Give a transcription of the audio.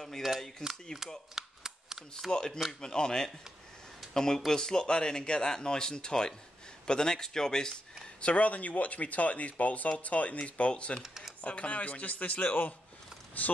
There you can see you've got some slotted movement on it, and we'll slot that in and get that nice and tight. But the next job is, so rather than you watch me tighten these bolts, I'll tighten these bolts and I'll come and join you. Just this little sort